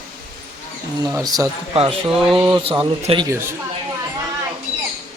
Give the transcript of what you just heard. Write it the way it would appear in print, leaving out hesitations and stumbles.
વરસાદ પાછો ચાલુ થઈ ગયો છે.